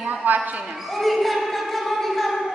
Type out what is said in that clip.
Weren't watching him. Obi, come, come, come, Obi, come.